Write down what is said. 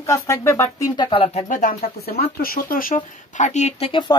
কাজ থাকবে, বাট তিনটা কালার থাকবে। দাম থাকতেছে মাত্র 1700, 38 থেকে।